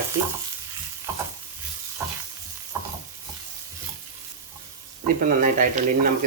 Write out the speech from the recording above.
ഇതിപ്പം നന്നായിട്ടായിട്ടുണ്ട്. ഇനി നമുക്ക്